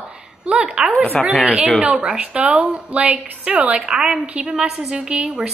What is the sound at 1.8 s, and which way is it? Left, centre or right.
A woman's voice, right.